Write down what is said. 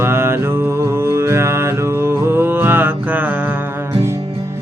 আলো আলো আকাশ।